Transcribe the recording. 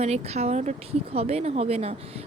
মানে খাওয়ানোটা ঠিক হবে না হবে না।